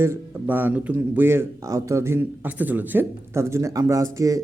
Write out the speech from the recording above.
বা নতুন বইয়ের আওতাধীন আসতে চলেছে, তাদের জন্য আমরা আজকে।